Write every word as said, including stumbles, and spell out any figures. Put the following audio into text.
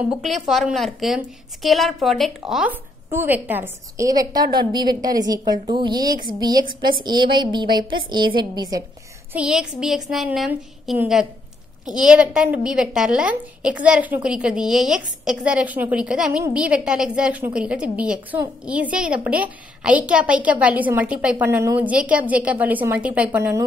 புக்லேயே formula இருக்கு, scalar product of two vectors, A vector dot B vector is equal to A X B X plus A Y B Y plus A Z B Z. So A X பிஎக்ஸ்னா என்ன? இங்கே ஏ vector and B வெக்டாரில் X direction குறிக்கிறது ax, X direction குறிக்கிறது, ஐ மீன் B வெக்டார்ல X direction குறிக்கிறது px. So ஈஸியாக இதை அப்படியே ஐ gap ஐ gap வேல்யூஸை multiply பண்ணணும், j cap j cap வேல்யூஸை மல்டிப்ளை பண்ணணும்.